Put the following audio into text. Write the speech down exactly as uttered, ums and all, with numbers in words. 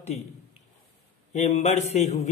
Amber से हुई।